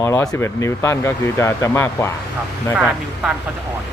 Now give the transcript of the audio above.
111 นิวตันก็คือจะมากกว่า ครับ นะครับ ค่านิวตันเขาจะอ่อน